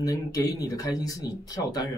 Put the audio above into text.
能给予你的开心是你跳单人。